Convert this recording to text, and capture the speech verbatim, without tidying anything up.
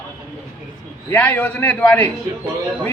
या योजनेद्वारे.